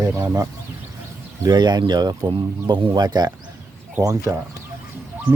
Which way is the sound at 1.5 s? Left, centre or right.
Right.